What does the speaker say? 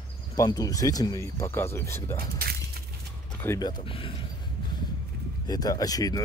Понтую с этим и показываю всегда. Так, ребята, это очередной.